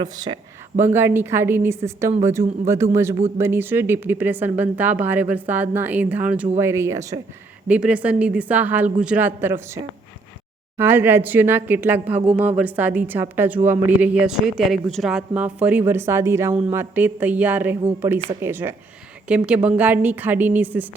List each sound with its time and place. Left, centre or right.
0.0 s a woman's voice: centre